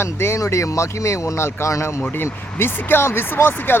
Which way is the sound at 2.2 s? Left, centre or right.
Left.